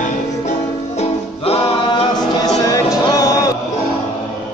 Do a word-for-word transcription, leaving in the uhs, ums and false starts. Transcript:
Lásky se.